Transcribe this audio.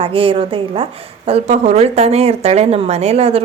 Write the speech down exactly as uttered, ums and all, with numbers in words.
ಹಾಗೆ ಇರೋದೇ ಇಲ್ಲ, ಸ್ವಲ್ಪ ಹೊರಳ್ತಾನೆ ಇರ್ತಾಳೆ. ನಮ್ಮ ಮನೇಲಾದರೂ.